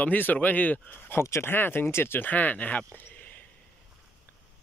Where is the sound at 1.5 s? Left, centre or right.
Left.